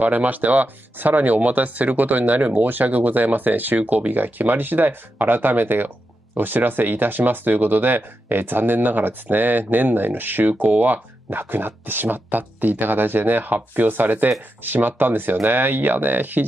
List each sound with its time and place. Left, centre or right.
0.0 s speech: right